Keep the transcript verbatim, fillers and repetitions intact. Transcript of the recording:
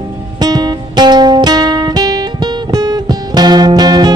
(no speech)